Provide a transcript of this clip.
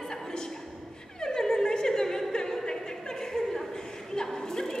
Za Uryśka. No, 7 lat temu, tak, no. No, i na tej